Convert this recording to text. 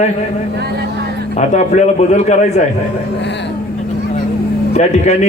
आता आपल्याला बदल करायचा आहे त्या ठिकाणी.